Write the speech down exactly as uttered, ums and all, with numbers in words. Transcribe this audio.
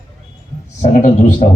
సంఘటనలు చూస్తాం.